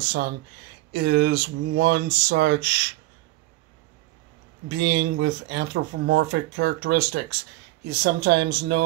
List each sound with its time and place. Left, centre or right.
0.9 s speech: right
4.6 s speech: right